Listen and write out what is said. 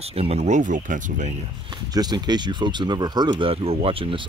In Monroeville, Pennsylvania. Just in case you folks have never heard of that who are watching this